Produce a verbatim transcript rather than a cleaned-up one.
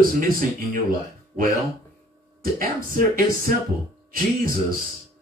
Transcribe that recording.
Is missing in your life? Well, the answer is simple. Jesus.